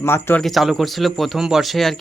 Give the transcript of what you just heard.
মাত্র আর কি চালু করছিল প্রথম বর্ষে আর।